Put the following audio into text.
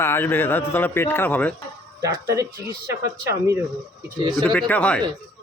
আসবে তাহলে তো তাহলে পেট খারাপ হবে। ডাক্তারের চিকিৎসা খরচা আমি দেবো কিছু। যদি পেট খারাপ হয়?